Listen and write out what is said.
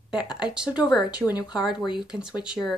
I switched over to a new card where you can switch your